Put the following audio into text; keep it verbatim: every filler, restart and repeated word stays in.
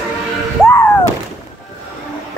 Woo!